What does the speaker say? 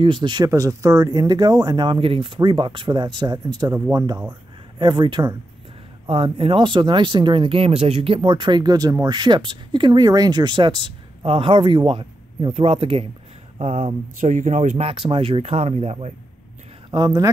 Use the ship as a third indigo, and now I'm getting $3 for that set instead of $1 every turn. And also, the nice thing during the game is as you get more trade goods and more ships, you can rearrange your sets however you want, throughout the game. So you can always maximize your economy that way. The next